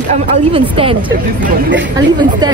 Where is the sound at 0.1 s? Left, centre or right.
Right.